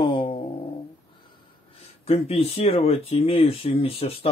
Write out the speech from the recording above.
Компенсировать имеющимися